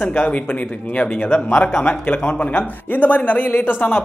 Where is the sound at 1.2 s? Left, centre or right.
Left.